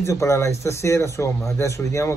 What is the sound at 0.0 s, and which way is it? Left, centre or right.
Speech, centre.